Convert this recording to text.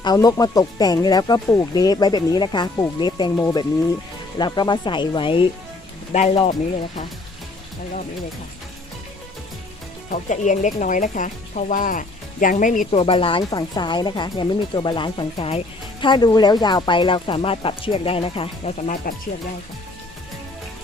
เอานกมาตกแต่งแล้วก็ปลูกเดฟไว้แบบนี้นะคะ ปลูกเดฟแตงโมแบบนี้เราก็มาใส่ไว้ ด้านรอบนี้เลยนะคะ ด้านรอบนี้เลยค่ะ เขาจะเอียงเล็กน้อยนะคะ เพราะว่ายังไม่มีตัว balance ฝั่งซ้ายนะคะ ยังไม่มีตัว balance ฝั่งซ้าย ถ้าดูแล้วยาวไปเราสามารถปรับเชือกได้นะคะ เราสามารถปรับเชือกได้ค่ะ